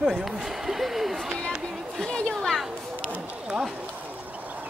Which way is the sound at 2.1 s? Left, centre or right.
Left.